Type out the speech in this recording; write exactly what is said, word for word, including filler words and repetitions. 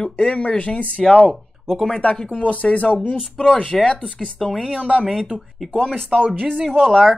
Emergencial. Vou comentar aqui com vocês alguns projetos que estão em andamento e como está o desenrolar.